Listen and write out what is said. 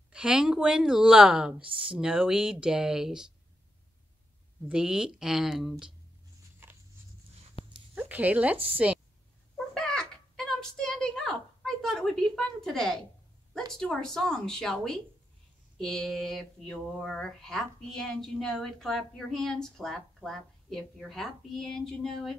Penguin love snowy days. The end. Okay, let's sing. We're back, and I'm standing up. I thought it would be fun today. Let's do our song, shall we? If you're happy and you know it, clap your hands, clap, clap. If you're happy and you know it,